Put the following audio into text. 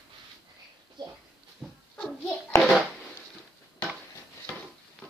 Yeah. Oh yeah.